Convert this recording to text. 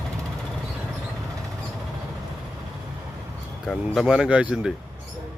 കണ്ടമാനം കായ്ച്ചിട്ടുണ്ട്.